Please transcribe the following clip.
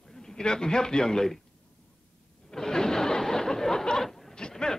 Why don't you get up and help the young lady? Just a minute.